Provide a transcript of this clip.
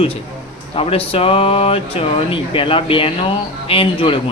છે. તો આપણે સ ચ ની પહેલાં બેનો એન જોડે.